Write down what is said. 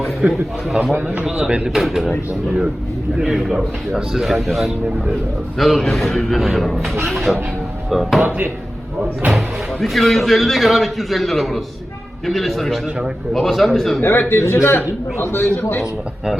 Tamamen yoksa belli bölgelerde mi? Yok. Gidemiyorum artık ya. Ha, siz gitmiyorsunuz. Annem de rahatsız. Gel hocam, kilo 150 gram. Tabii. Tamam. 1 kilo 150 gram 250 lira burası. Kim dil istemişti? Baba sen mi istedin? Evet dilciler. Anlayıcım değil.